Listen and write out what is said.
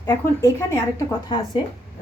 এখন এখানে আরেকটা কথা আছে।